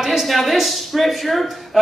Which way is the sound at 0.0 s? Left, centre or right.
Centre.